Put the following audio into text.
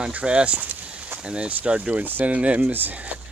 Contrast, and then start doing synonyms.